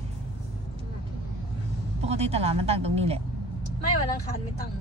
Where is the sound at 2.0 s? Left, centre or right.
Centre.